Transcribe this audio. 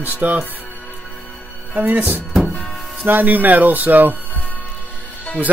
Stuff. I mean, it's not NuMetal, so it was